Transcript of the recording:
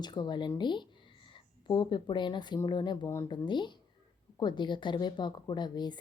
వేయించుకోవాలండి. పోపు ఎప్పుడైనా సిమ్లోనే బాగుంటుంది. కొద్దిగా కరివేపాకు కూడా వేసి.